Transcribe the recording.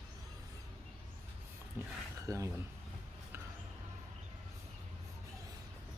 เนี่ยเครื่องยนต์